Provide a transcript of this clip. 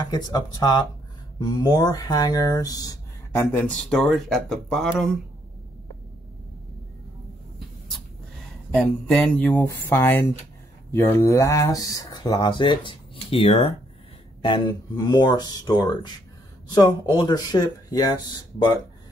Brackets up top, more hangers, and then storage at the bottom. And then you will find your last closet here and more storage. So older ship, yes, but